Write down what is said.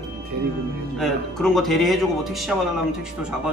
대리구매해주고. 네, 그런 거 대리해주고 뭐 택시 잡아달라면 택시도 잡아.